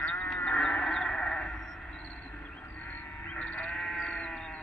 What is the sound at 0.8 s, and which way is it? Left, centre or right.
Sheep, centre.